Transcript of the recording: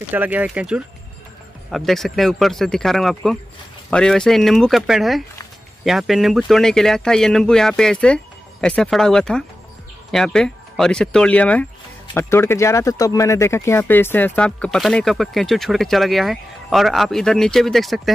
चला गया है केंचुर, आप देख सकते हैं, ऊपर से दिखा रहा हूँ आपको। और ये वैसे ही नींबू का पेड़ है, यहाँ पे नींबू तोड़ने के लिए आया था। ये नींबू यहाँ पे ऐसे ऐसे फड़ा हुआ था यहाँ पे, और इसे तोड़ लिया मैं। और तोड़ के जा रहा था तब मैंने देखा कि यहाँ पे इसे सांप पता नहीं कब का केंचुर छोड़ के चला गया है। और आप इधर नीचे भी देख सकते हैं।